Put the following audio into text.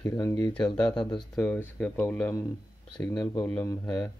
फिरंगी चलता था दोस्तों, इसका problem signal problem है।